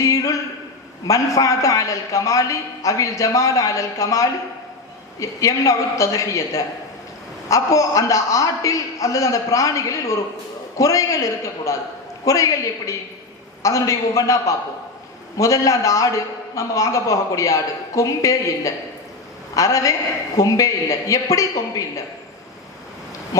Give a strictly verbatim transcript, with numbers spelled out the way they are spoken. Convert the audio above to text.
யுசீலுல் மன்ஃபாத்த அலல் கமாலி அவில் ஜமால அலல் கமாலி யம்னஉ தத்ஹியத. அப்போ அந்த ஆட்டில் அல்லது அந்த பிராணிகளில் ஒரு குறைகள் இருக்கக்கூடாது. குறைகள் எப்படி? அதனுடைய ஒவ்வொன்றா பார்ப்போம். முதல்ல அந்த ஆடு, நம்ம வாங்க போகக்கூடிய ஆடு கொம்பே இல்லை, அறவே கொம்பே இல்லை. எப்படி கொம்பு இல்லை?